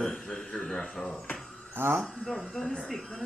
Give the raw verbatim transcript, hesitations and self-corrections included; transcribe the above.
Huh? Don't, don't speak. Don't.